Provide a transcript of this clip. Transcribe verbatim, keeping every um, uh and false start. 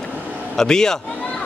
Abia.